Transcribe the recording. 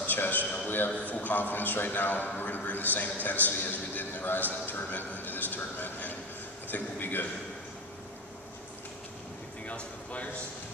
Chest. You know, we have full confidence right now. We're going to bring the same intensity as we did in the Horizon tournament into this tournament, and I think we'll be good. Anything else for the players?